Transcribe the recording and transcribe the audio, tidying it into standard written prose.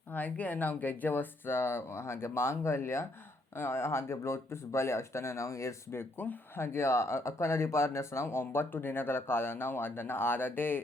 ಹಾಗೆ ನಾವು ಗೆಜ್ಜೆ ವಸ್ತ್ರ, ಹಾಗೆ ಮಾಂಗಲ್ಯ, ಹಾಗೆ ಬ್ಲೌಸ್ ಪೀಸ್, ಬಳೆ ಅಷ್ಟನ್ನು ನಾವು ಏರಿಸಬೇಕು. ಹಾಗೆ ಅಖಂಡ ದೀಪಾರಾಧನೆ ನಾವು 9 ದಿನಗಳ ಕಾಲ ನಾವು ಅದನ್ನು ಆರದೇ.